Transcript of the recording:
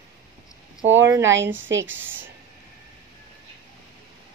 496.